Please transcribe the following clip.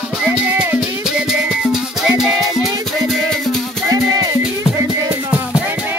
Zembe, izembe, zembe, izembe, zembe, izembe, zembe.